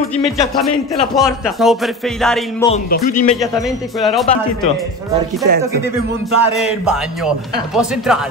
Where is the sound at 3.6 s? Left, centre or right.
Centre.